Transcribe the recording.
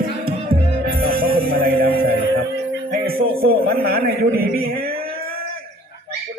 ขอบพระคุณมาลัยน้ำใจครับ ให้โซ่โซ่มันหมาให้อยู่ดีมีแฮงขอบคุณ